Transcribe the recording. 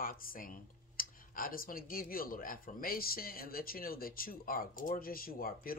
Unboxing. I just want to give you a little affirmation and let you know that you are gorgeous, you are beautiful.